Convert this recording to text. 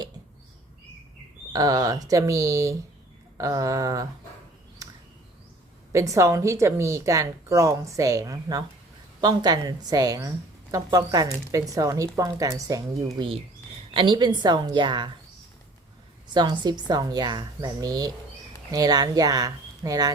จะมี เป็นซองที่จะมีการกรองแสงเนาะป้องกันแสงต้องป้องกันเป็นซองที่ป้องกันแสง UV อันนี้เป็นซองยา ซองซิปซองยาแบบนี้ ในร้านยาในร้าน